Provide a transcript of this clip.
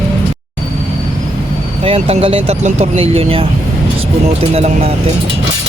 Ayan, tanggal na yung tatlong tornilyo niya. Tapos bunutin na lang natin.